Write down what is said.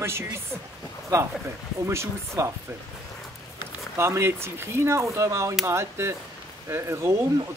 Eine Schusswaffe, um eine Schusswaffe. Was man jetzt in China oder auch im alten Rom.